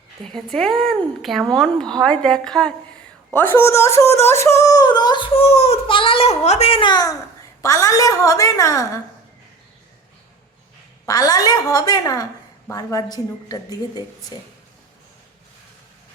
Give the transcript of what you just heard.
দেখেছেন কেমন ভয় দেখায়। ওষুধ ওষুধ ওষুধ ওষুধ, পালালে হবে না, পালালে হবে না, পালালে হবে না। বারবার ঝিনুকটার দিকে দেখছে।